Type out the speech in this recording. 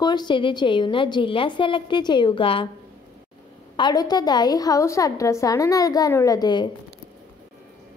School സ്ഥിതി ചെയ്യുന്ന ജില്ല സെലക്ട് ചെയ്യുക. അടുത്തതായി ഹൗസ് അഡ്രസ്സാണ് നൽകാനുള്ളത്.